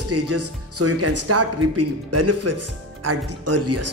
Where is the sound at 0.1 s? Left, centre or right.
Right.